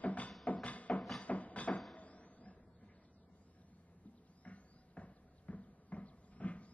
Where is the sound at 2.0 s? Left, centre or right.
Left.